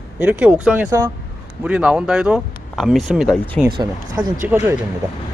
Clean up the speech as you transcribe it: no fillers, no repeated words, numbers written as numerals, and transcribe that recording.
이렇게 옥상에서 물이 나온다 해도 안 믿습니다. 2층에서는 사진 찍어줘야 됩니다.